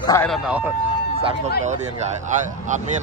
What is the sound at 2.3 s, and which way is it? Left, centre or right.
Speech, right.